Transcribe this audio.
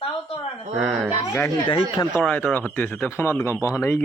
গাইছ, এতিয়া সেইখন তৰাই তৰা ভৰ্তি হৈছে, তে ফোনত গম পাওঁ নাই।